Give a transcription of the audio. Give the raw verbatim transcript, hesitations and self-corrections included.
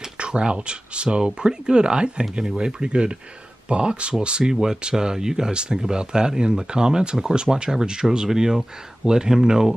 Trout. So pretty good, I think, anyway. Pretty good box. We'll see what uh, you guys think about that in the comments. And of course, watch Average Joe's video. Let him know.